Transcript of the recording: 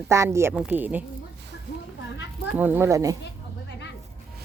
ตาลเหยียบเมื่อกี้นี่ หมุนหมดแล้วนี่